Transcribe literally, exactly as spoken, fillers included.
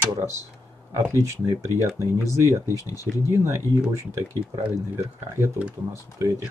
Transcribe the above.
Раз. Отличные приятные низы, отличная середина и очень такие правильные верха. Это вот у нас вот у этих.